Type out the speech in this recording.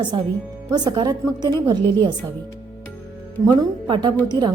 असावी व सकारात्मकतेने भरलेली असावी, म्हणून पाटाभोवती.